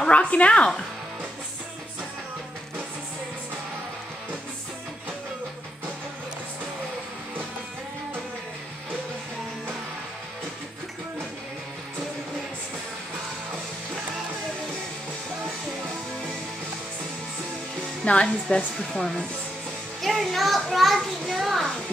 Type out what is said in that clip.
Rocking out. Not his best performance. They're not rocking out.